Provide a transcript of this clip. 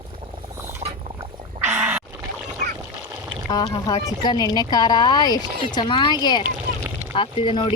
ಆಹಾಹಾ, ಚಿಕನ್ ಎಣ್ಣೆ ಖಾರ ಎಷ್ಟು ಚೆನ್ನಾಗಿ ಆಗ್ತಿದೆ ನೋಡಿ.